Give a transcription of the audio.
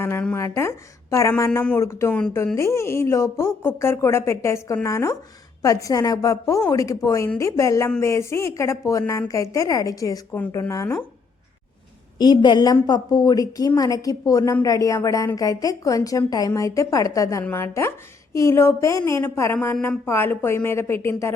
అనమాట. పరమాన్నం ఉడుకుతూ ఉంటుంది. ఈ లోపు కుక్కర్ కూడా పెట్టేసుకున్నాను. పచ్చిశనగపప్పు ఉడికిపోయింది. బెల్లం వేసి ఇక్కడ పూర్ణానికైతే రెడీ చేసుకుంటున్నాను. ఈ బెల్లం పప్పు ఉడికి మనకి పూర్ణం రెడీ అవ్వడానికైతే కొంచెం టైం అయితే పడుతుంది అనమాట. ఈలోపే నేను పరమాన్నం పాలు పొయ్యి మీద పెట్టిన తర్వాత.